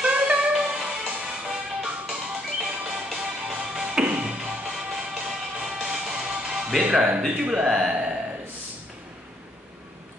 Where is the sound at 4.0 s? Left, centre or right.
Right.